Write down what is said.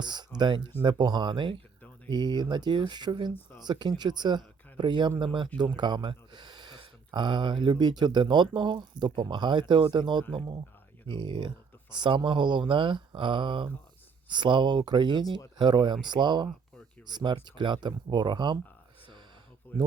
День непоганий, і надіюсь, що він закінчиться приємними думками. А любіть один одного, допомагайте один одному. І саме головне, слава Україні, героям слава, смерть клятим ворогам. Ну.